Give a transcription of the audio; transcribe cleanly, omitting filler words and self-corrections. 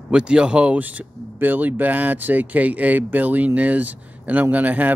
With your host, Billy Batts, aka Billy Niz, and I'm going to have